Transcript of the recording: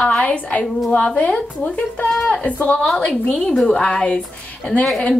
Eyes, I love it. Look at that. It's a lot like Beanie Boo eyes, and they're in